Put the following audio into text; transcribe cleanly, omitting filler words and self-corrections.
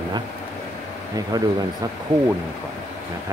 นะ ให้เขาดูกันสักคู่หนึ่งก่อนนะครับ